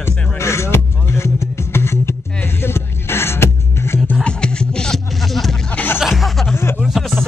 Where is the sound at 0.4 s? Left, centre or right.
Left.